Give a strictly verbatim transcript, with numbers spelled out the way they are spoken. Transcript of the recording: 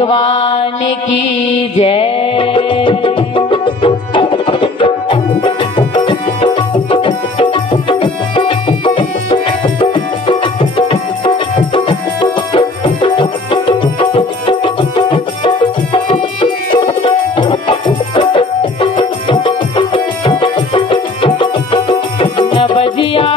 भगवान की जय। नबजिया।